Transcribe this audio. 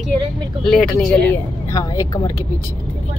लेटने के लिए। हाँ, एक कमर के पीछे।